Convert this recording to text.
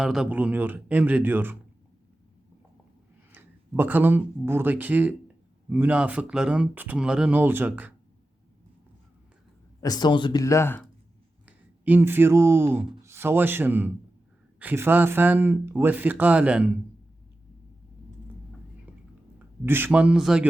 Bulunuyor, emrediyor. Bakalım buradaki münafıkların tutumları ne olacak? Estağfirullah. İnfiru, savaşın, hifafen ve thikalen. Düşmanınıza göre.